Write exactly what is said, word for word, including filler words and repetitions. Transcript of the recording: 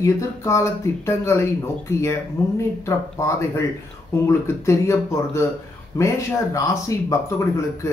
எதிர்கால திட்டங்களை நோக்கிய முன்னேற்ற பாதைகள் உங்களுக்கு தெரிய போறது. மேஷ ராசி பக்தகோடிகளுக்கு.